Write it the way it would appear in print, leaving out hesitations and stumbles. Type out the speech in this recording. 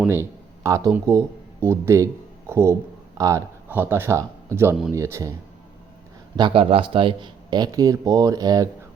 মনে আতঙ্ক, উদ্বেগ, ক্ষোভ আর হতাশা জন্ম নিয়েছে। ঢাকার রাস্তায় একের পর এক।